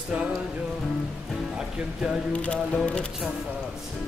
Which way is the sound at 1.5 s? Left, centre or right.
Centre.